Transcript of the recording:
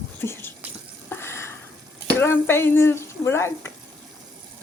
Bir. Krem peynir bırak.